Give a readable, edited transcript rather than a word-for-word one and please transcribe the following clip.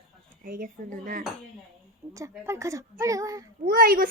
알겠어, 누나. 자, 빨리 가자. 빨리 와. 뭐야, 이거.